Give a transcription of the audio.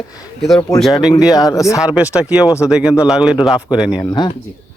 ভিতরে পরিষ্কার গ্রেডিং দিয়ে। আর সারফেসটা কি অবস্থা দেখেন তো, লাগলে একটু রাফ করে নিয়েন। হ্যাঁ। জি।